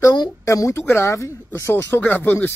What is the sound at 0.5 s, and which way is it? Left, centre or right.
Speech, left.